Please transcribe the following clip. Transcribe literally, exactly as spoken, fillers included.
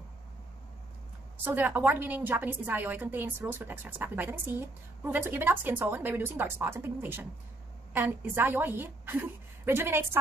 So the award-winning Japanese Izayoi contains rose fruit extracts packed with vitamin C, proven to even out skin tone by reducing dark spots and pigmentation. And Izayoi rejuvenates.